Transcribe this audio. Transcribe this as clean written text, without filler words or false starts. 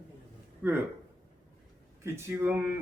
왜요? 지금.